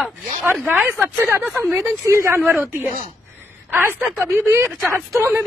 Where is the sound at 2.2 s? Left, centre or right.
Right.